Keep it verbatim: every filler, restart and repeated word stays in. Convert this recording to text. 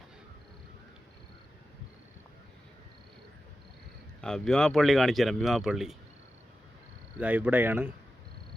ആ ബീമാപള്ളി കാണിച്ചു തരാം. ബീമാപള്ളി ഇതാ ഇവിടെയാണ്.